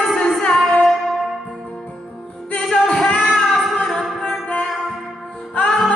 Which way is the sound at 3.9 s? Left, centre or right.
Centre.